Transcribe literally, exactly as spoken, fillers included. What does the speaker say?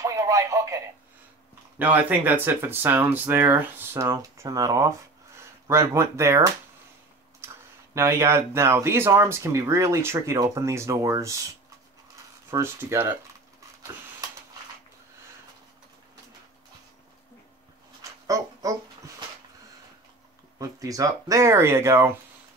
Swing a right hook at him. No, I think that's it for the sounds there. So turn that off. Red went there. Now you got, now these arms can be really tricky to open these doors. First you gotta, oh, oh, lift these up. There you go.